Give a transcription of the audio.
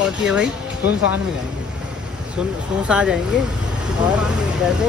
होती है भाई, सुनसान में जाएंगे, सुनसान जाएंगे। और वैसे।